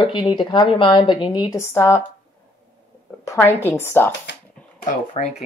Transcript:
You need to calm your mind, but you need to stop pranking stuff. Oh, pranking.